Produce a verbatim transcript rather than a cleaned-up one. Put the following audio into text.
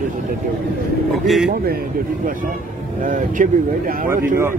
Ok. Et puis, bon, ben, de toute façon, euh, Québec, Ouais, bien.